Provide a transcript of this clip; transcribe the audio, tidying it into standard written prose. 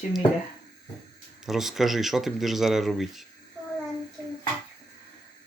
Еміля? Розкажи, що ти будеш зараз робити? Вареники ліпить.